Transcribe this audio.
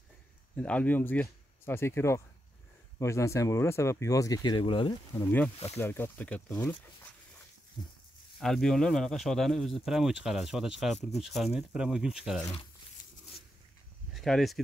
Endi Albion bizga sal sekinroq rivojlansa ham bo'laveradi, sababi yozga kerak bo'ladi. Mana bu ham barglari katta-katta bo'lib. Albionlar manaqa shodani o'zi прямой chiqaradi. Shoda chiqarib turib gul chiqarmaydi, прямой gul chiqaradi. Корейский.